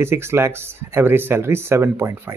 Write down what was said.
6 lakhs, average salary 7.5.